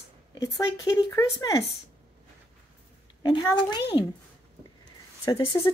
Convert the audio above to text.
It's like Kitty Christmas and Halloween. So this is a